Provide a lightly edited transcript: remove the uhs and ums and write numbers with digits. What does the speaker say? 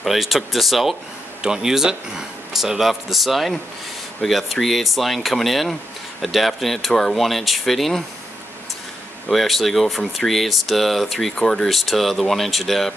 But I just took this out, don't use it, set it off to the side. We got 3/8 line coming in, adapting it to our 1-inch fitting. We actually go from 3/8 to 3/4 to the 1-inch.